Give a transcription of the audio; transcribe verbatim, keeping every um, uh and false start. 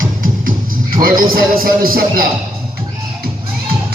fourteen seconds on the shot clock.